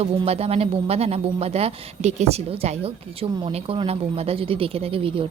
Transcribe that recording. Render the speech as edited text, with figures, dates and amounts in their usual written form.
বুম্বাদা মানে বুম্বাদা না, বুম্বাদা ডেকেছিল, যাই হোক কিছু মনে করো না, বুম্বাদা যদি দেখে থাকে ভিডিও।